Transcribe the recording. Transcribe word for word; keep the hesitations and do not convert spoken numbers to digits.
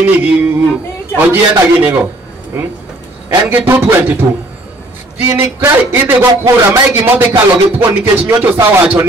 Gi Ojienda gini go. Hmm? En gi two twenty-two. Gini ka idhi go kura, mae gima odhi kalo gi thuon nikech nyocha osewacho.